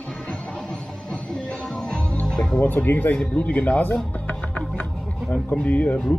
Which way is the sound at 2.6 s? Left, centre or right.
Left.